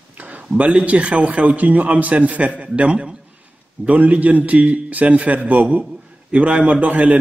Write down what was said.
Ba li ci xew-xew ci ñu am seen feet dem doon lijjanti seen feet boobu, Ibrahima doxe leen.